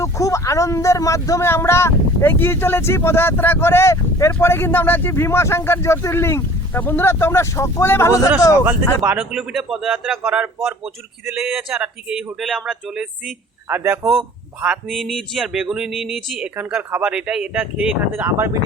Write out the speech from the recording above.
খুব আনন্দের মাধ্যমে আমরা এগিয়ে চলেছি পদযাত্রা করে। এরপরে কিন্তু আমরা আছি ভীমাশঙ্কর জ্যোতির্লিঙ্গ। তা বন্ধুরা, তোমরা সকলে ভালো থাকো। বন্ধুরা, সকাল থেকে 12 কিলোমিটার পদযাত্রা করার পর প্রচুর খিদে লেগে গেছে। আর ঠিক এই হোটেলে আমরা চলে এসেছি। আর দেখো ভাত নিয়ে নিয়েছি আর বেগুনি নিয়ে নিয়েছি। এখানকার খাবার এটাই, এটা খেয়ে এখান থেকে আবার বেরিয়ে।